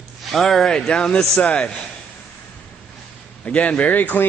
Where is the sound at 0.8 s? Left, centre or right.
Left.